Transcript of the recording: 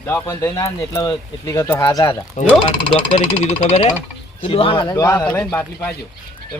દવાખાને જઈને આયા ને એટલે એટલી કરતો હાજા હતા. એવું? ડોક્ટરે શું કીધું ખબર હે? કે ડોહાને લઈને ડોહાને લઈને બાટલી પાજો. તો.